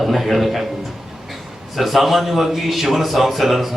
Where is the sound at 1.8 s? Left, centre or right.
Centre.